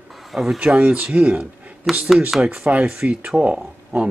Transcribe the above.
of a giant's hand. This thing's like 5 feet tall.